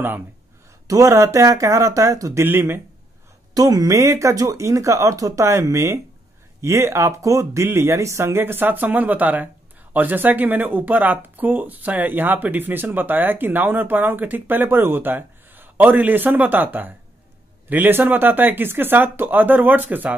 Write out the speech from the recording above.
नाम है। तो वह रहते हैं, कहां रहता है? तो दिल्ली में। तो में का जो इन का अर्थ होता है में, ये आपको दिल्ली यानी संज्ञा के साथ संबंध बता रहा है। और जैसा कि मैंने ऊपर आपको यहां पे डिफिनेशन बताया कि नाउन और प्रोनाउन के ठीक पहले प्रयोग होता है और रिलेशन बताता है। रिलेशन बताता है किसके साथ? तो अदर वर्ड्स के साथ।